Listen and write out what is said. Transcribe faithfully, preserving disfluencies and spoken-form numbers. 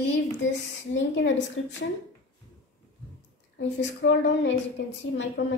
Leave this link in the description. And if you scroll down, as you can see, Micromax.